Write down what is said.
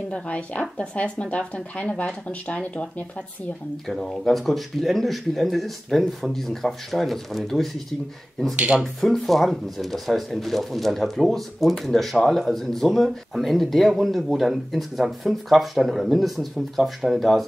Bereich ab. Das heißt, man darf dann keine weiteren Steine dort mehr platzieren. Genau, ganz kurz Spielende. Spielende ist, wenn von diesen Kraftsteinen, also von den durchsichtigen, insgesamt 5 vorhanden sind. Das heißt, entweder auf unseren Tableaus und in der Schale, also in Summe am Ende der Runde, wo dann insgesamt 5 Kraftsteine oder mindestens 5 Kraftsteine da sind.